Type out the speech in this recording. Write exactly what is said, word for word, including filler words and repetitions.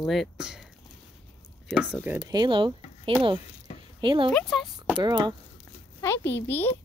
Lit. Feels so good. Halo. Halo. Halo. Princess. Girl. Hi, baby.